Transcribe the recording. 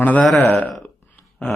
மனதார.